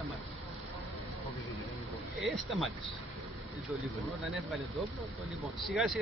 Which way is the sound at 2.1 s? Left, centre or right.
Centre.